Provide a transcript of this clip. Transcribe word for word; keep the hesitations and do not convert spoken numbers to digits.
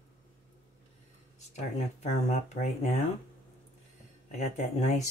Starting to firm up right now. I got that nice